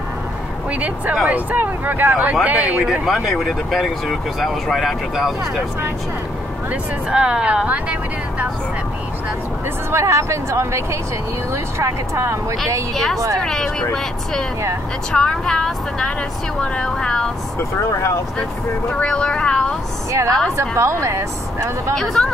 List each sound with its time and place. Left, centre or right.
0.7 s speech: right
2.8 s speech: centre
6.7 s speech: centre
9.8 s a woman's voice: right
12.9 s speech: centre
15.1 s speech: centre
18.9 s speech: centre
20.1 s a woman's voice: right
21.9 s speech: centre